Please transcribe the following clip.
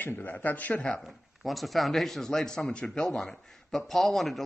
To that. That should happen. Once a foundation is laid, someone should build on it. But Paul wanted to